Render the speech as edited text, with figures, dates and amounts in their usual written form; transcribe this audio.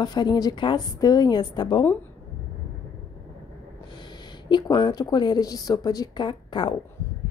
A farinha de castanhas, tá bom? E 4 colheres de sopa de cacau.